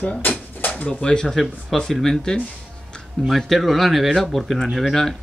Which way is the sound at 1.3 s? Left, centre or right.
Centre.